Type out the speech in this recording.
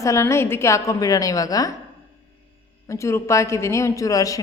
ಮಸಾಲಾನ ಇದಕ್ಕೆ ಹಾಕೊಂಡ್ಬಿಡೋಣ. ಇವಾಗ ಒಂಚೂರು ಉಪ್ಪು ಹಾಕಿದ್ದೀನಿ, ಒಂಚೂರು ಅರಿಶಿಣ.